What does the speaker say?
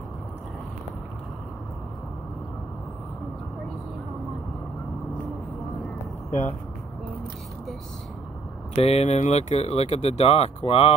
It's crazy how much water Yeah. damaged this. Okay, and then look at the dock. Wow.